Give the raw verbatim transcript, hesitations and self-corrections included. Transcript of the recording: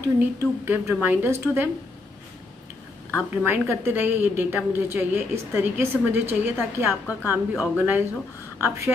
You need to give reminders to them. आप remind करते रहिए, ये डेटा मुझे चाहिए, इस तरीके से मुझे चाहिए, ताकि आपका काम भी ऑर्गेनाइज हो। आप शेयर।